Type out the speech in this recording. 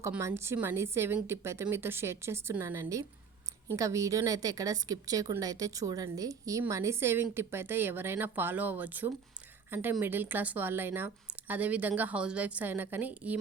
ఒక మంచి money saving tip అయితే మీతో షేర్ చేస్తున్నానండి. ఇంకా వీడియోని అయితే ఎక్కడ స్కిప్ చేయకుండా అయితే చూడండి. ఈ money saving tip అయితే ఎవరైనా ఫాలో అవ్వచ్చు. అంటే మిడిల్ క్లాస్ వాళ్ళైనా, అదేవిధంగా హౌస్ వైఫ్స్ అయినా కానీ ఈ